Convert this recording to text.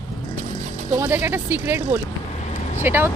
তোমাদেরকে একটা সিক্রেট বলি, সেটা।